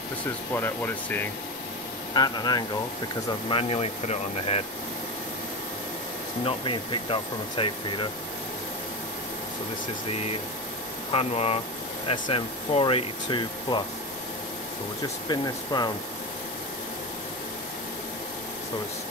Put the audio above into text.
This is what it's seeing at an angle because I've manually put it on the head. It's not being picked up from a tape feeder. So this is the Hanwha SM482 Plus. So we'll just spin this round. So it's